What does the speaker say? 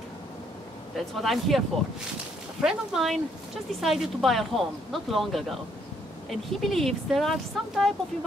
That's what I'm here for. A friend of mine just decided to buy a home not long ago, and he believes there are some type of